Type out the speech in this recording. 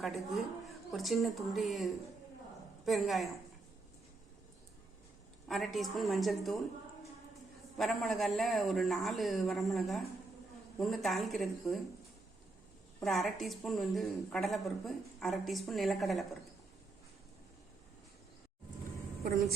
கடுகு, ஒரு சின்ன துண்டு பெருங்காயம், அரை டீஸ்பூன் மஞ்சள் தூள், வரமிளகாயில் ஒரு 4 வரமிளகா, ஒன்று தாளிக்கிறதுக்கு, ஒரு அரை டீஸ்பூன் வந்து கடலைப்பருப்பு, அரை டீஸ்பூன் நிலக்கடலை பருப்பு. ஒரு மிக்ஸி.